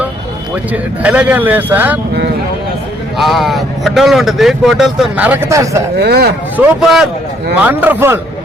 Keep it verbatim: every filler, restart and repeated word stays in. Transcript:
వచ్చి డైలాగ్ ఏం లేదు సార్. ఆ గొడ్డలు ఉంటది, గొడ్డలతో నరకతారు sir. Super, wonderful.